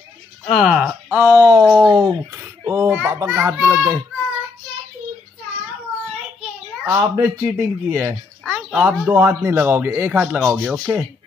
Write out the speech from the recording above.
ओ पापा के हाथ में लग गए। आपने चीटिंग की है। आप दो हाथ नहीं लगाओगे, एक हाथ लगाओगे। ओके।